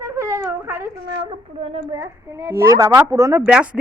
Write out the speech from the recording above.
ফেলে দেবো, খালি তুমি আমাকে পুরোনো ব্রাশ কিনে এ বাবা, পুরোনো ব্রাশ।